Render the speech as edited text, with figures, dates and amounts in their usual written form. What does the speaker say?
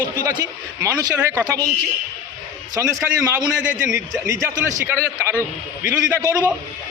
প্রস্তুত আছি, মানুষের হয়ে কথা বলছি। সন্দেশখালীর মা বোনেদের যে নির্যাতনের শিকার হয়েছে তার বিরোধিতা করব।